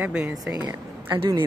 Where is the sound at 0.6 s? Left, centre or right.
Right.